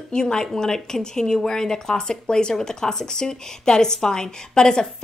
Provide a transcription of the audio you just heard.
You might want to continue wearing the classic blazer with the classic suit. That is fine. But as a